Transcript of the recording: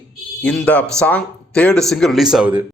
இந்த song third single release ஆகுது.